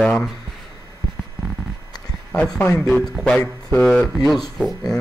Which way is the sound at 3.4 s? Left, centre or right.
Left.